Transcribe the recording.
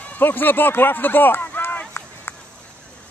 Focus on the ball. Go after the ball.